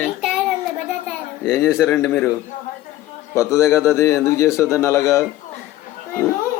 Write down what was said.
ఏం చేశారండి మీరు? కొత్తదే కదా అది, ఎందుకు చేస్తుందని అలాగా? మేము.